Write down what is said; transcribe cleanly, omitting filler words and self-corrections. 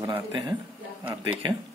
बनाते हैं, आप देखें।